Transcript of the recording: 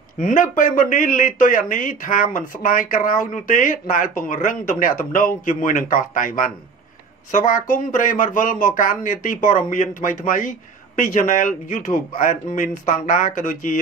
នៅពេលនេះលីទុយអានីថាមិនស្ដាយក្រោយនោះទេដែលពង្រឹងទំនាក់ទំនងជាមួយនឹងកោះតៃវ៉ាន់។ ស្វាគមន៍ប្រិយមិត្តវិលមកកាន់នាទីព័ត៌មានថ្មីៗពី Channel YouTube Admin Standard ក៏ដូចជា